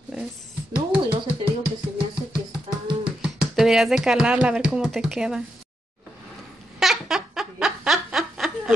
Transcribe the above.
¿Ves? No, y no sé, te digo que se me hace que está... Deberías de calarla a ver cómo te queda. Sí.